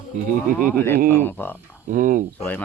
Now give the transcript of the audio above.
อ๋อเล็บของหลวงพ่อ สวย